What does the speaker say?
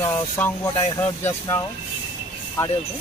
Song what I heard just now. ಹಾಡು.